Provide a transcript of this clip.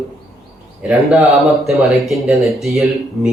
രണ്ടാമത്തെ മലക്കിന്റെ നെറ്റിയിൽ.